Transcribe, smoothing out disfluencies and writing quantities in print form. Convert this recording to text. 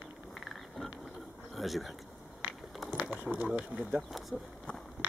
اجي بحالك. واش نقول واش مقده؟ صافي.